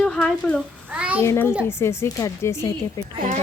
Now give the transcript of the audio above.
Hi పులో. ఈనెలు తీసేసి cut చేసి అయితే పెట్టుకుంటాను.